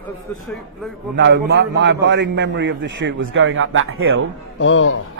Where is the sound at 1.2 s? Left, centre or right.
Right.